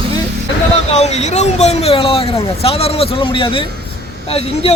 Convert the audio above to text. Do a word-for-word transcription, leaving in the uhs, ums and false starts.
என்னெல்லாம் அவங்க இரவும் பகலுமே வேலை வாங்குறாங்க, சாதாரணமாக சொல்ல முடியாது. இங்கே.